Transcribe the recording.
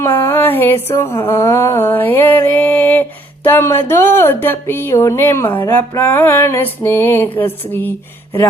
માહે સોહાય રે. તમ દૂધ પીઓ ને મારા પ્રાણ સ્નેહ શ્રી.